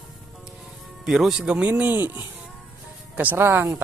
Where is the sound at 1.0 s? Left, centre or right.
Centre; by 1.9 s right.